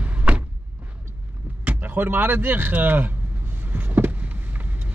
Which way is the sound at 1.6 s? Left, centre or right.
Right.